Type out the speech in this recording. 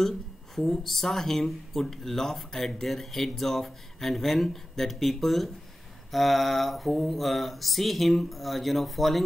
Who saw him would laugh at their heads off, and when that people who see him falling.